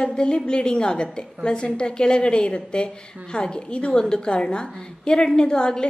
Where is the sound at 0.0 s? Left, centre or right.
Centre.